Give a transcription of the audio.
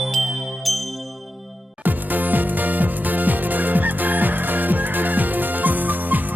(no speech)